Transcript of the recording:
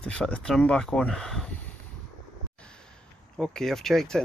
To fit the trim back on. Okay, I've checked it.